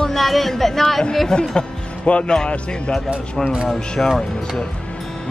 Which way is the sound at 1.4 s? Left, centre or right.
Left.